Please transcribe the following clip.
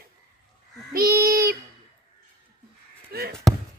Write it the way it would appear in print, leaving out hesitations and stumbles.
Beep.